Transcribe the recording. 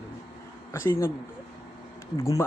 Kasi.